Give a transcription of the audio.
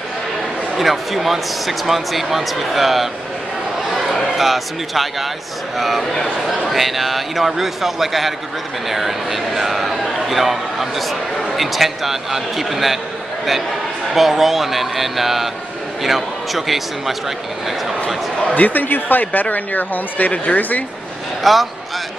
A few months, 6 months, 8 months with some new Thai guys, and I really felt like I had a good rhythm in there, and I'm just intent on keeping that ball rolling and showcasing my striking in the next couple fights. Do you think you fight better in your home state of Jersey?